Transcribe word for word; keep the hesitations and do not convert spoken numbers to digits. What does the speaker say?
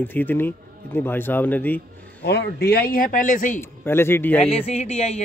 थी इतनी जितनी भाई साहब ने दी। और डी I है पहले से ही, पहले से ही डी I पहले से ही डी I है।